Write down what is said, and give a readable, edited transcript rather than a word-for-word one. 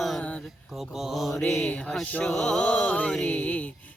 কবরে হাসরে।